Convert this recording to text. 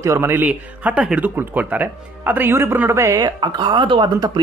ಅವ್ರ ಮನೆಯಲ್ಲಿ ಹಠ ಹಿಡಿದು ಕುಳಿತುಕೊಳ್ತಾರೆ. ಆದ್ರೆ ಇವರಿಬ್ಬರ ನಡುವೆ ಅಗಾಧವಾದಂತ.